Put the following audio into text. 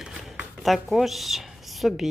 Також собі.